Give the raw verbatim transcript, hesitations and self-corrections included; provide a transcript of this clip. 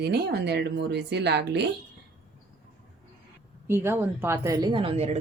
ಒಂದೆರಡು ಮೂರು ವಿಸಿಲ್ ಆಗಲಿ. ಈಗ ಒಂದು ಪಾತ್ರೆಯಲ್ಲಿ ನಾನು ಒಂದೆರಡು.